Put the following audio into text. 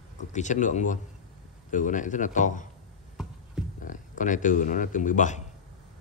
Cực kỳ chất lượng luôn. Từ con này rất là to. Đấy, con này từ nó là từ 17.